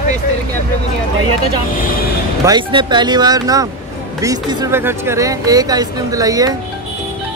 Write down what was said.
भाई इसने पहली बार ना 20-30 रुपए खर्च करे हैं, एक आइसक्रीम दिलाई है।